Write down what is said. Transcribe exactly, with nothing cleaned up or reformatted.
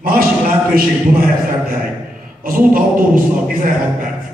Másik lehetőség Dunahelyszerdahely. Az út autóbusszal tizenhat perc.